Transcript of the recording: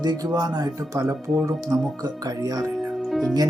ചിന്തിക്കുവാനായിട്ട് പലപ്പോഴും നമുക്ക് കഴിയാറില്ല. ഇങ്ങനെ.